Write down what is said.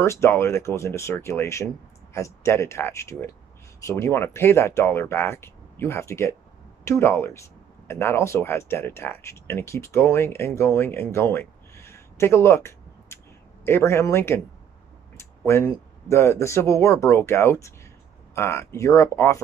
First dollar that goes into circulation has debt attached to it. So when you want to pay that dollar back, you have to get $2. And that also has debt attached. And it keeps going and going and going. Take a look. Abraham Lincoln. When the Civil War broke out, Europe offered